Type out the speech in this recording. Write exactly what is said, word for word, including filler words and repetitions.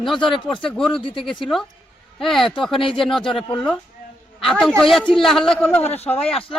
নজরে পড়ছে, গরু দিতে গেছিল, হ্যাঁ, তখন এই যে নজরে পড়লো, আতঙ্ক হইয়া চিল্লা হাল্লা করলো, ওরা সবাই আসলাম।